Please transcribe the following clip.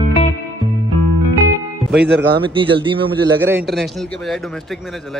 भाई ज़रगाम इतनी जल्दी में मुझे लग रहा है इंटरनेशनल के बजाय डोमेस्टिक में ना चला।